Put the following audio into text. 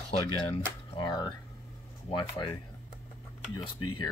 Plug in our Wi-Fi USB here.